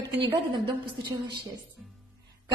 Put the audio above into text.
Как-то негаданно в дом постучало счастье.